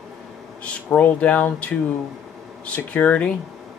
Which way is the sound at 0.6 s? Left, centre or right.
Centre.